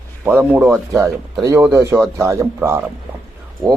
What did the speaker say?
13వ అధ్యాయం, త్రయోదశోధ్యాయం ప్రారంభం. ఓం.